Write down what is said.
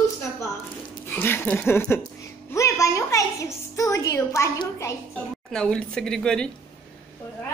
Вкусно пахнет. Вы понюхайте в студию, понюхайте. На улице, Григорий.